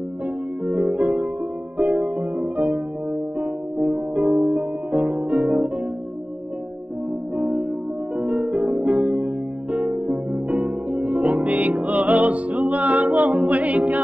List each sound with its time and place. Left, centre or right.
0.7 s music: right
4.6 s music: right
7.3 s music: right